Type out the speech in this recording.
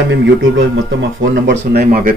మేము యూట్యూబ్లో మొత్తం మా ఫోన్ నెంబర్స్ ఉన్నాయి, మా వెబ్.